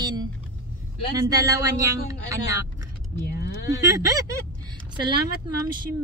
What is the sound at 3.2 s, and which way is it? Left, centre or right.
Speech, left.